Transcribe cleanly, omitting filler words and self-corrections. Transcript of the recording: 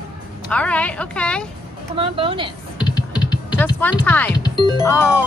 All right, okay. Come on, bonus. Just one time. Oh.